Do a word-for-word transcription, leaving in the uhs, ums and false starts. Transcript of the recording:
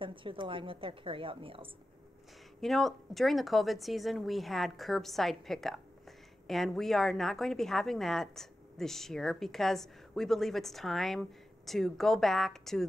Them through the line with their carryout meals? You know, during the COVID season, we had curbside pickup, and we are not going to be having that this year because we believe it's time to go back to.